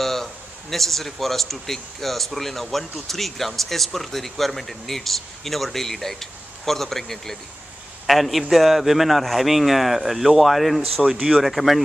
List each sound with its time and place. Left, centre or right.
0.0 s speech: centre
11.1 s speech: centre
11.4 s speech: centre